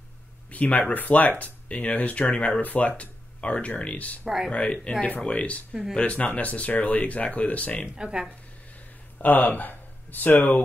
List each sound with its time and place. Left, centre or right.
0.5 s speech: left
2.3 s speech: left
2.6 s speech: left
7.8 s speech: centre
9.2 s speech: left